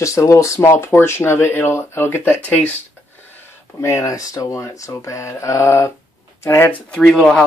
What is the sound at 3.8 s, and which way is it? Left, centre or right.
Speech, left.